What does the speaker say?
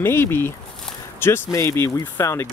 Maybe, just maybe, we've found